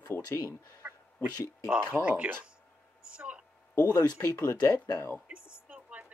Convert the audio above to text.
14, which it can't. All those people are dead now.